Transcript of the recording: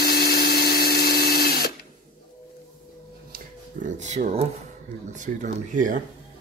And so you can see down here,